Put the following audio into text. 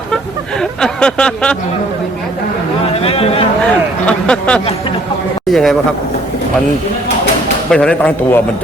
ยังไงบ้างครับ มัน ไม่ทันได้ตั้งตัวมัน